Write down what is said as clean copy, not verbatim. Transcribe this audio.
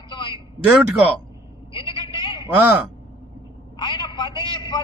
దేమిటికో? ఎందుకంటే ఆయన పదే.